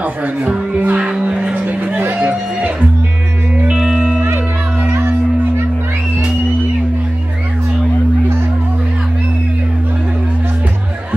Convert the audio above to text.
Off right now.